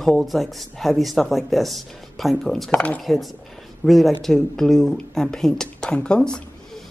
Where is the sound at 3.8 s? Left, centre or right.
Centre.